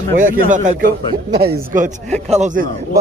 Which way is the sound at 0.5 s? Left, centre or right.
Right.